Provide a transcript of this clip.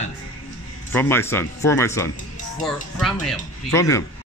From my son. For my son. From him. From him.